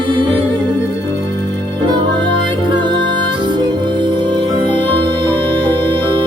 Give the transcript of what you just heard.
너의 것이.